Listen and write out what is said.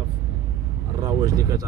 الرواج اللي.